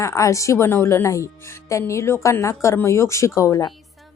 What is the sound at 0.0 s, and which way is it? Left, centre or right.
Speech, left.